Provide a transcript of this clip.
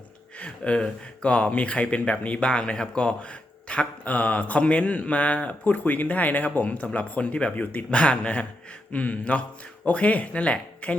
เออ ก็มีใครเป็นแบบนี้บ้างนะครับ ก็ทักคอมเมนต์มาพูดคุยกันได้นะครับผมสำหรับคนที่แบบอยู่ติดบ้านนะฮะเนาะโอเค นั่นแหละแค่